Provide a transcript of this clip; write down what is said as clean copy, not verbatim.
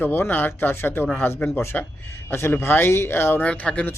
বোন আর তার সাথে ওনার হাজবেন্ড বসা। আসলে ভাই ওনারা থাকেন হচ্ছে।